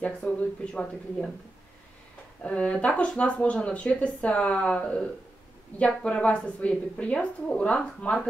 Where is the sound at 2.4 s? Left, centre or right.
Centre.